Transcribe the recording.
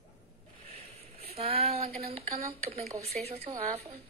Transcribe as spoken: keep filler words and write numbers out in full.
Fala, galera do canal, tudo bem com vocês? Eu sou o Rafa.